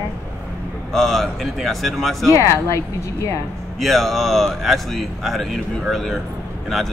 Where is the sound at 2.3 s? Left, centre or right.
Left.